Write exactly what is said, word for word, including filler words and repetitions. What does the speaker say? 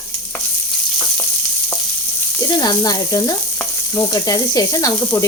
ഇത് നന്നായിട്ടൊന്ന് മൂക്കട്ടെ. അതിനുശേഷം നമുക്ക് പൊടി.